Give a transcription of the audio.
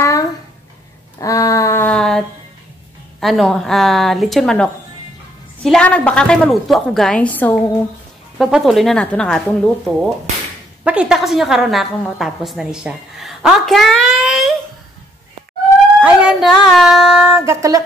Lechon manok. Sila ang nagbakal kay maluto ako, guys. So, pagpatuloy na nato ang atong luto. Pakita ko sa inyo karon na kung matapos na ni siya. Okay! Ayan na! Gakalak.